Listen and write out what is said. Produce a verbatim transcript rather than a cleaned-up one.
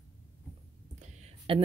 And